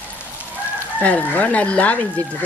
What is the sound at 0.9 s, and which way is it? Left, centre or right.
Speech, centre.